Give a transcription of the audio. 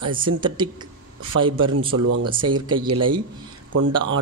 Synthetic ஃபைபர்னு சொல்லுவாங்க, செயற்கை இழை கொண்ட.